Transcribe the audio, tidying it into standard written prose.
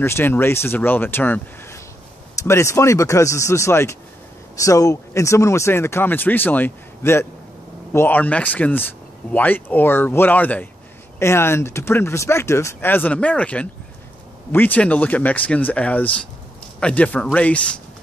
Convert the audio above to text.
Understand race is a relevant term. But it's funny because it's just like, so, and someone was saying in the comments recently that, well, are Mexicans white or what are they? And to put it in perspective, as an American, we tend to look at Mexicans as a different race.